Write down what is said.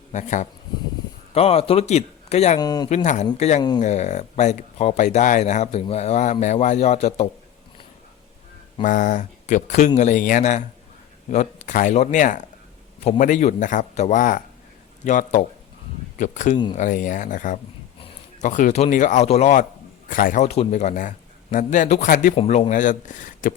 นะครับ ก็ธุรกิจก็ยังพื้นฐานก็ยังไปพอไปได้นะครับ ถึงว่าแม้ว่ายอดจะตก มาเกือบครึ่งอะไรอย่างเงี้ยนะ รถขายรถเนี่ย ผมไม่ได้หยุดนะครับ แต่ว่า ยอดตก เกือบครึ่งอะไรอย่างเงี้ยนะครับ ก็คือทุกนี้ก็เอาตัวรอดขายเท่าทุนไปก่อนนะเนี่ยทุกคันที่ผมลงนะจะเกือบ